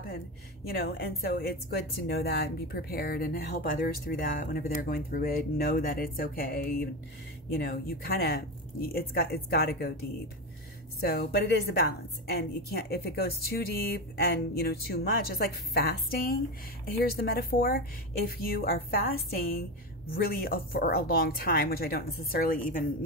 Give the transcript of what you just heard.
And, you know, and so it's good to know that and be prepared and help others through that whenever they're going through it. Know that it's okay. You know, you kind of, it's got to go deep. So, but it is a balance, and you can't, if it goes too deep and, you know, too much, it's like fasting. Here's the metaphor. If you are fasting really for a long time, which I don't necessarily even,